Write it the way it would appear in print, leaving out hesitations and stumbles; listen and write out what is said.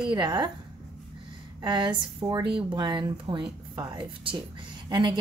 Theta as 41.52. And again,